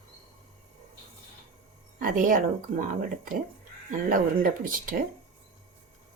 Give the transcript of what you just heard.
அதே அளவுக்கு மாவு எடுத்து நல்லா உருண்டை பிடிச்சிட்டு.